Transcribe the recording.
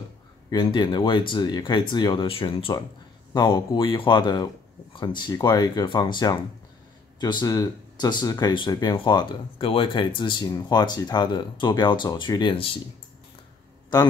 原点的位置，也可以自由的旋转。那我故意画的很奇怪一个方向，就是这是可以随便画的，各位可以自行画其他的坐标轴去练习。当